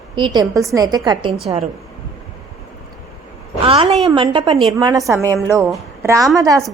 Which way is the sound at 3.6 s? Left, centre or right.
Right.